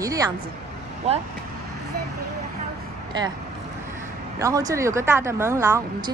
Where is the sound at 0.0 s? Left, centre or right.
Centre.